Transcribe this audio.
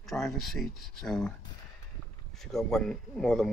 Driver's seat, so if you've got more than